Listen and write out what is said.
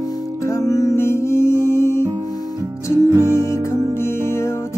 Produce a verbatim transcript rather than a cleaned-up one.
คำนี้ ฉันมีคำเดียว